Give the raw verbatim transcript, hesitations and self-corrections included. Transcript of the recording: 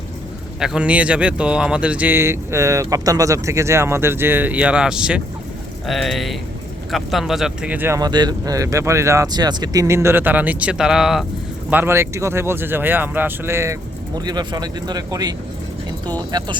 এখন নিয়ে যাবে। তো আমাদের যে কাপ্তান বাজার থেকে যে আমাদের যে ইয়ারা আসছে, এই কাপ্তান বাজার থেকে যে আমাদের ব্যাপারীরা আছে, আজকে তিন দিন ধরে তারা নিচ্ছে। তারা বারবার একটি কথাই বলছে যে ভাইয়া আমরা আসলে মুরগির ব্যবসা অনেক দিন ধরে করি, কিন্তু এত।